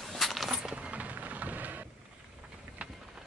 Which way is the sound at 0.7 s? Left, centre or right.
Right.